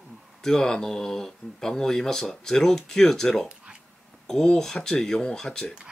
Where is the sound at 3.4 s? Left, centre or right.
Right.